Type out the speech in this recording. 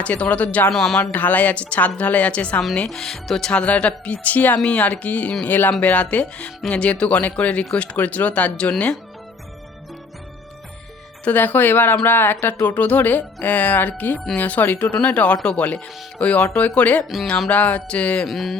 আছে, তোমরা তো জানো আমার ঢালাই আছে, ছাদ ঢালাই আছে সামনে। তো ছাদ ঢালাইটা পিছিয়ে আমি আর কি এলাম বেড়াতে, যেহেতু অনেক করে রিকোয়েস্ট করেছিল তার জন্যে। তো দেখো এবার আমরা একটা টোটো ধরে আর কি, সরি টোটো না, এটা অটো বলে, ওই অটোয় করে আমরা হচ্ছে।